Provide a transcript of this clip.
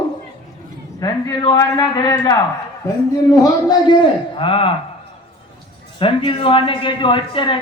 ધનજી લુહારના ઘરે જાઓ. ધનજી લુહાર ના ઘેરે? હા, ધનજી લુહારને કહેજો અત્યારે.